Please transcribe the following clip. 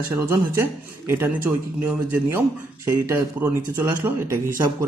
ওজন হচ্ছে এটা নিচে ঐকিক নিয়মের যে নিয়ম সেইটা পুরো নিচে চলে আসলো। এটাকে হিসাব করে।